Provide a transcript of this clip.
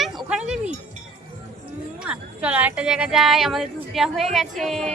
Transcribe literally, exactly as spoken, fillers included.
ওখানে যাবি? চলো আরেকটা জায়গা যাই, আমাদের ধূপ দেওয়া হয়ে গেছে।